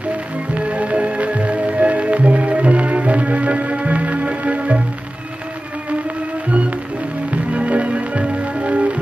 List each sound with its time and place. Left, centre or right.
0.6 s music: right
7.5 s music: right